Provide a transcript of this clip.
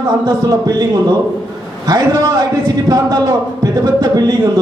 అంతస్తుల బిల్డింగ్ ఉందో, Hyderabad hitech city ప్రాంతాల్లో పెద్ద పెద్ద బిల్డింగ్ ఉందో.